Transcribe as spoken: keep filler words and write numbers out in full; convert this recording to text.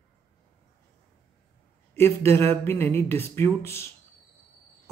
If there have been any disputes.